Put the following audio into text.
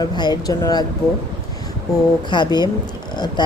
ভাইয়ের জন্য রাখবো, ও খাবে।